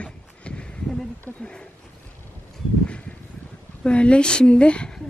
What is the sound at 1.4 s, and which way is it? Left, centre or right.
Speech, left.